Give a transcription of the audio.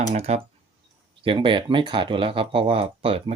นะครับ เสียงเบสไม่ขาดอยู่แล้วครับ เพราะว่าเปิดเมื่อ